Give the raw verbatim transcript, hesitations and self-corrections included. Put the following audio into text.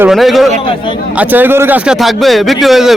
এই গরু, আচ্ছা, এই গরু আজকে থাকবে, বিক্রি হয়ে যাবে।